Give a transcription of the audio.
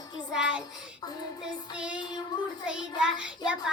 Güzel. Patatesi yumurtayı da yapar.